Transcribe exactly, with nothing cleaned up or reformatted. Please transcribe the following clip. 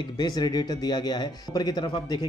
एक base radiator दिया गया है। ऊपर की तरफ आप देखेंगे।